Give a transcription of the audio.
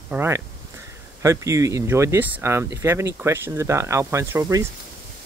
All right. Hope you enjoyed this. If you have any questions about alpine strawberries,